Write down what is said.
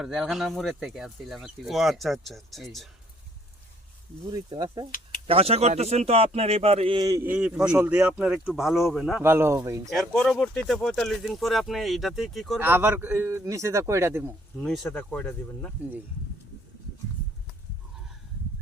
জেলখানার মোড়ের থেকে আনছিলাম আর কি। ও আচ্ছা আচ্ছা আচ্ছা। এই যে। বুড়ি তো আছে। আশা করতেছেন তো আপনার এবার এই এই ফসল দিয়ে আপনার একটু ভালো হবে না? ভালো হবে ইনশাআল্লাহ। এর পরবর্তীতে 45 দিন পরে আপনি এটাতেই কি করবেন? আবার নিচে দা কয়টা দিব। নিচেটা কয়টা দিবেন না? জি।